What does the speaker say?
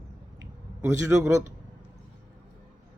Vegetative growth.